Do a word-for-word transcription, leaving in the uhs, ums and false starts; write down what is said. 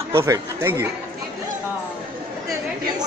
Perfect. Thank you.